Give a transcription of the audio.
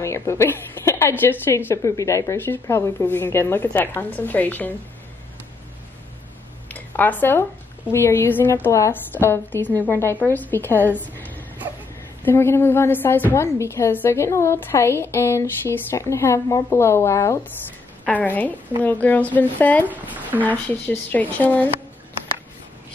You're pooping. I just changed the poopy diaper. She's probably pooping again. Look at that concentration. Also, we are using up the last of these newborn diapers because then we're going to move on to size 1 because they're getting a little tight and she's starting to have more blowouts. All right, little girl's been fed. Now she's just straight chilling.